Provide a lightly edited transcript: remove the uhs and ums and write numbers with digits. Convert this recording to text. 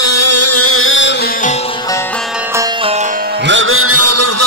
Ne beni alır.